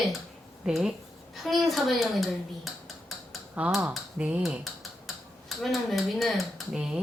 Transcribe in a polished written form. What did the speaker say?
네. 평행사변형의 넓이. 아, 네. 사변형 넓이는 네.